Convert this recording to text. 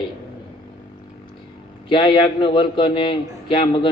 ક્યાં યાજ્ઞવલ્ક્ય ને ક્યાં મગન.